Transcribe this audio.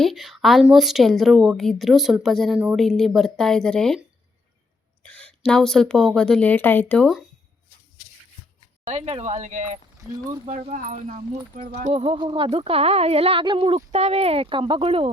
Almost ಎಲ್ಲರೂ ಹೋಗಿದ್ರು. ಸ್ವಲ್ಪ ಜನ ನೋಡಿ ಇಲ್ಲಿ ಬರ್ತಾ ಇದ್ದಾರೆ. ನಾವು ಸ್ವಲ್ಪ ಹೋಗೋದು ಲೇಟ್ ಆಯಿತು. ಓಹೋ, ಅದಕ್ಕ ಎಲ್ಲ ಆಗ್ಲೇ ಮುಳುಗ್ತಾವೆ ಕಂಬಗಳು.